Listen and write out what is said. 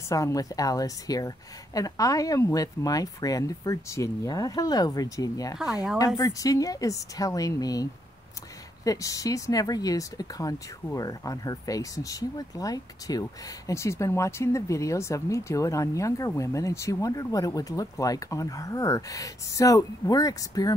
On with Alice here, and I am with my friend Virginia. Hello, Virginia. Hi, Alice. And Virginia is telling me that she's never used a contour on her face and she would like to. And she's been watching the videos of me do it on younger women, and she wondered what it would look like on her. So we're experimenting.